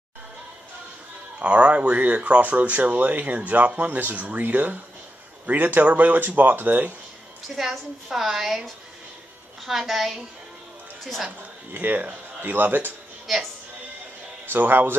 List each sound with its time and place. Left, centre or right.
1.4 s speech: right
7.5 s a woman's voice: centre
9.7 s a woman's voice: centre
11.2 s speech: right
14.4 s speech: right